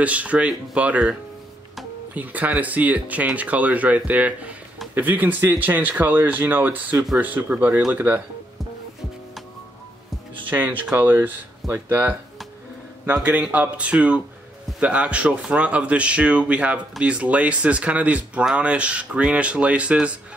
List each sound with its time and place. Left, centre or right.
0.0 s speech: centre
2.1 s speech: right
10.5 s speech: right